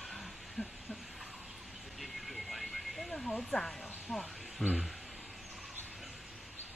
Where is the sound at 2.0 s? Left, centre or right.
Centre.